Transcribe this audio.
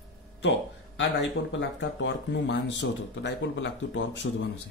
તો આ ડાયપોલ પર લાગતા ટોર્કનું માન શોધો. તો ડાયપોલ પર લાગતું ટોર્ક શોધવાનું છે.